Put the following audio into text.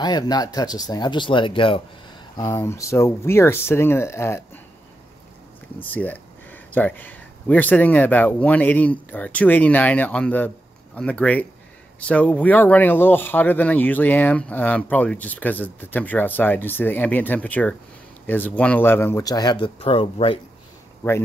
I have not touched this thing. I've just let it go. So we are sitting at, you can see that. Sorry. We are sitting at about 180 or 289 on the grate. So we are running a little hotter than I usually am, probably just because of the temperature outside. You see the ambient temperature is 111, which I have the probe right